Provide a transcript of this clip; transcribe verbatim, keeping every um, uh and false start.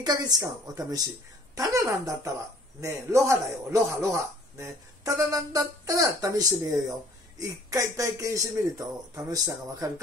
かげつかんお試し。ただなんだったら、ね、ロハだよ、ロハ、ロハ。ね、ただなんだったら試してみようよ。一回体験してみると楽しさがわかるか。